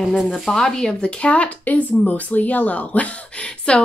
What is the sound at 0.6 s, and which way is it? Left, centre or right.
Speech, centre.